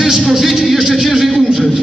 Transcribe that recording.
Ciężko żyć i jeszcze ciężej umrzeć.